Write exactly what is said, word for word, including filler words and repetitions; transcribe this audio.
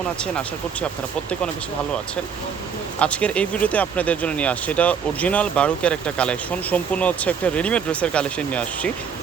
আছেন? আশা করছি আপনারা প্রত্যেকে অনেক বেশি ভালো আছেন। আজকের এই ভিডিওতে আপনাদের জন্য নিয়ে আসছি এটা অরিজিনাল বারুকের একটা কালেকশন, সম্পূর্ণ হচ্ছে একটা রেডিমেড ড্রেসের কালেকশন নিয়ে আসছি।